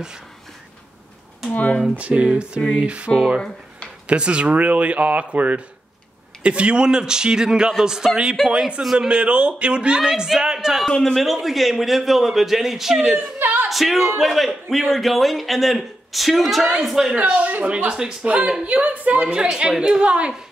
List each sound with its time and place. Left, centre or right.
1.5 s speech: left
2.0 s speech: right
4.1 s speech: right
10.9 s speech: centre
11.4 s a man's voice: centre
13.4 s a sound: right
13.7 s a man's voice: centre
17.1 s speech: right
18.7 s speech: right
19.2 s speech: centre